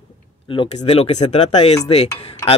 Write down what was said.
De lo que se trata es de